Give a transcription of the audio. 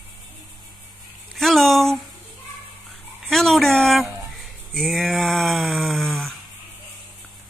Hello. Hello there. Yeah.